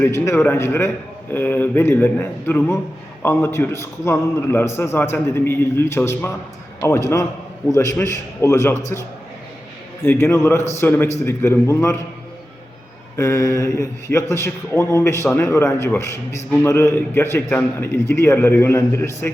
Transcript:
Sürecinde öğrencilere, velilerine durumu anlatıyoruz. Kullanırlarsa zaten dediğim gibi ilgili çalışma amacına ulaşmış olacaktır. Genel olarak söylemek istediklerim bunlar. Yaklaşık 10-15 tane öğrenci var. Biz bunları gerçekten hani ilgili yerlere yönlendirirsek.